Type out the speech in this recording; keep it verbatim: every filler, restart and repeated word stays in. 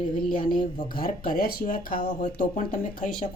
વેલિયાને વઘાર કર્યા સિવાય ખાવા હોય તો પણ તમે ખાઈ શકો.